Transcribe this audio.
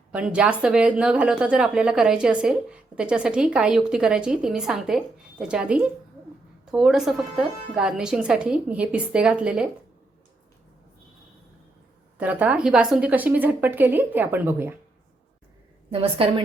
पण जास्त वेळ न घालवता जर आपल्याला करायची असेल तर त्याच्यासाठी काय युक्ती करायची ती मी सांगते. त्याच्या आधी थोडंसं फक्त गार्निशिंगसाठी मी हे पिस्ते घातलेले आहेत. तर आता ही बासुंदी कशी मी झटपट केली ते आपण बघूया. नमस्कार.